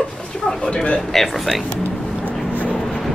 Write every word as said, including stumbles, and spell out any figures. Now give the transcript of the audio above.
What's Gibraltar got to do with it? Everything.